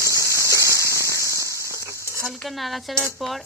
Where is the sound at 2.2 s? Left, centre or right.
Centre.